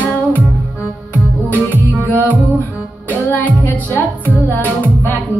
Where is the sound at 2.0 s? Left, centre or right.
Left.